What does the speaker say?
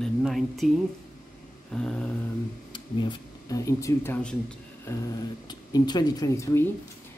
The 19th, we have in 2023.